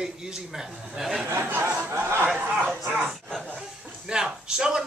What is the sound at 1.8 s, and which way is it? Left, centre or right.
Speech, right.